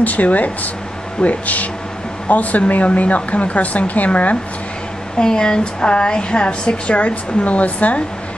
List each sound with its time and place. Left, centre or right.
0.0 s a woman's voice: left
5.2 s a woman's voice: left